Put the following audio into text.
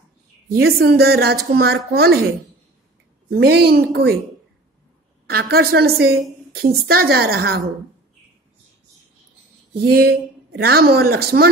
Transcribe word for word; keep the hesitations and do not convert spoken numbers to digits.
ये सुंदर राजकुमार कौन है? मैं इनको आकर्षण से खींचता जा रहा हूँ। ये राम और लक्ष्मण।